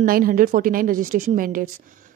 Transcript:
949 registration mandates.